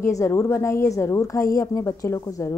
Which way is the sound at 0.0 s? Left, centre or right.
Left.